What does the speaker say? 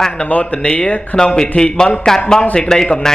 អនុមោទនាក្នុងពិធីបុណ្យកាត់បង់សេចក្តីកំណាញ់។